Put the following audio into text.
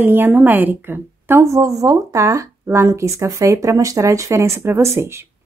Linha numérica. Então, vou voltar lá no Kiss Café para mostrar a diferença para vocês.